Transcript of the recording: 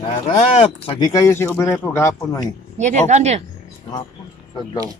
Sarap. Sagi kayo si Oberepo gahapon na eh. Ya, dir, oh. Dir. Gahapon. Kadlaw.